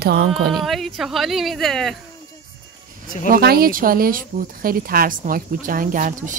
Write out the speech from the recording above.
امتحان کنیم. آی چه حالی می‌ده. واقعا یه چالش بود، خیلی ترسناک بود جنگل توش.